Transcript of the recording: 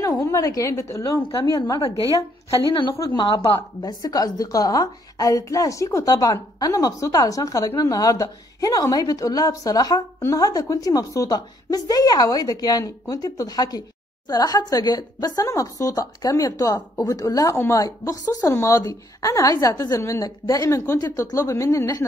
وهم راجعين بتقول لهم كاميا المرة الجاية خلينا نخرج مع بعض بس كاصدقائها. قالت لها شيكو طبعا أنا مبسوطة علشان خرجنا النهارده. هنا أمي بتقول لها بصراحة النهارده كنتي مبسوطة مش زي عوايدك، يعني كنتي بتضحكي. صراحة اتفاجئت بس أنا مبسوطة. كاميا بتقف وبتقول لها أوماي بخصوص الماضي أنا عايزة أعتذر منك، دائما كنت بتطلبي مني إن إحنا.